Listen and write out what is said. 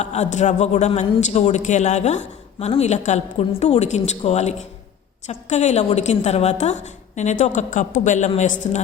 రవ్వ కూడా మంచిగా ఉడికేలాగా మనం ఇలా కలుపుకుంటూ ఉడికించుకోవాలి. చక్కగా ఇలా ఉడికిన తర్వాత నేనైతే ఒక కప్పు బెల్లం వేస్తున్నాను.